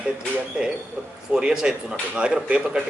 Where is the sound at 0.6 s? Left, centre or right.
Centre.